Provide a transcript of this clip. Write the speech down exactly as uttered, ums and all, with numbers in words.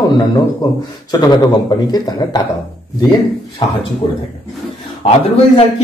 অন্যান্য ছোটখাটো কোম্পানিকে তারা টাকা দিয়ে সাহায্য করে থাকে। আদারওয়াইজ আর কি।